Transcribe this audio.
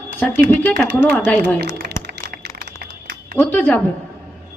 Certificate এখনো আদায় হয়নি, ও তো যাবে।